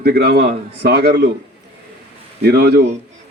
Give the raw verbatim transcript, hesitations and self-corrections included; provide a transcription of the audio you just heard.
గ్రామ సాగర్లు ఈరోజు.